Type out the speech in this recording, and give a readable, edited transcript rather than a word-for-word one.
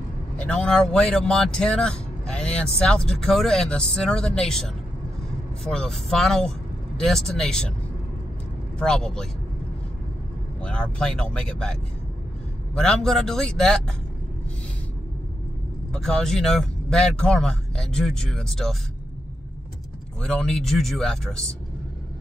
And on our way to Montana and then South Dakota and the center of the nation for the final destination. Probably. When our plane don't make it back. But I'm going to delete that because, you know, bad karma and juju and stuff. We don't need juju after us.